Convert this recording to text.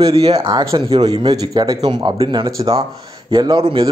பெரிய action hero image கிடைக்கும் அப்படின்னு நினச்சி தான் எல்லாரும்.